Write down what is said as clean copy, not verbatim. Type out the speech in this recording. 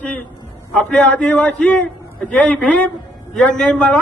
आपले आदिवासी जय भीम यांनी मला.